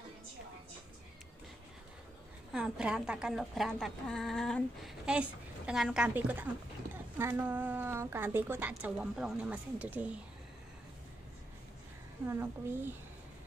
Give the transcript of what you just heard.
Nah, berantakan lo, berantakan. Wes, dengan klambiku tak nganu, klambiku tak cemplung ning mesin cuci. Ngono kuwi.